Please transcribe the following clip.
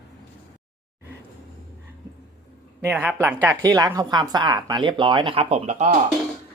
นี่นะครับ หลังจากที่ล้างทำความสะอาดมาเรียบร้อยนะครับผมแล้วก็